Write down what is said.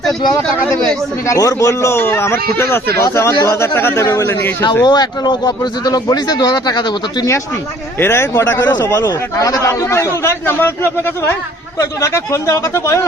2000 টাকা দেবে। ওর বললো আমার ফুটেজ আছে, বলছে আমার 2000 টাকা দেবে বলে নিয়ে এসেছে। না, ও একটা লোক, অপরিচিত লোক বলিছে 2000 টাকা দেবো, তো তুই নিয়ে আসবি? এরা কটা করেছো বলো? আমাদের পাগল বানাচ্ছ। নাম্বার আছে আপনার কাছে ভাই? ফোন দেওয়ার কথা বলেন।